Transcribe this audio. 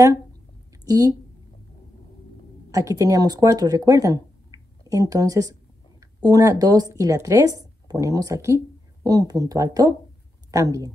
Y aquí teníamos 4, ¿recuerdan? Entonces, 1, 2 y la 3, ponemos aquí un punto alto también.